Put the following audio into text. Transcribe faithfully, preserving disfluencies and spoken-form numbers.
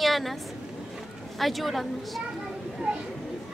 Ayúdanos.